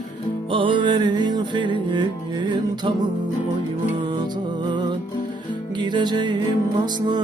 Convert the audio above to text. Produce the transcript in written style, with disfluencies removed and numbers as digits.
Alıverin filin tamı oymadan, gideceğim nazlı.